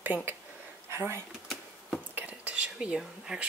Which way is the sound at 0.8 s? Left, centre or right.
Right.